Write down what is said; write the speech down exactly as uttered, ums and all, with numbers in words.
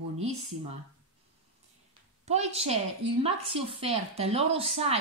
Buonissima. Poi c'è il maxi offerta l'oro sale.